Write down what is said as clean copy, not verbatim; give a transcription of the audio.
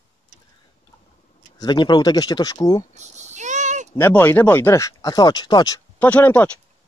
Zvedni proutek ještě trošku. Neboj, neboj, drž. A toč, toč, toč honem toč.